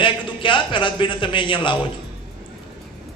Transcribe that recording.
મેં કીધું, ક્યાં પ્રહલાદભાઈને તમે અહીંયા લાવો છો?